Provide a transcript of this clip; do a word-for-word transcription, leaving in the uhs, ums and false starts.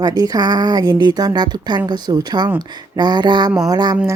วัสดีค่ะ ยินดีต้อนรับทุกท่านเข้าสู่ช่องดาราหมอลำนะ